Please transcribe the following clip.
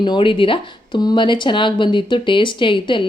ನೋಡಿದ್ದೀರಾ, ತುಂಬಾ ಚೆನ್ನಾಗಿ ಬಂದಿತ್ತು, ಟೇಸ್ಟಿಯಾಗಿತ್ತು. ಎಲ್ಲ.